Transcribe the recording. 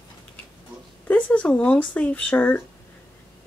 This is a long sleeve shirt.